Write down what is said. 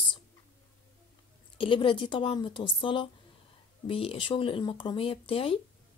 الإبرة دي طبعا متوصلة بشغل المكرمية بتاعي.